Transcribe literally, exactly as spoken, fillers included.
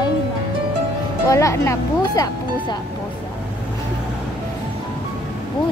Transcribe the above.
Ay, naku. Wala na. Pusa, pusa, pusa.